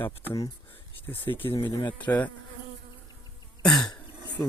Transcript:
Yaptım. İşte 8 milimetre su.